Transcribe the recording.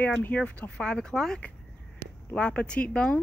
I'm here till 5 o'clock. La Petite Bone.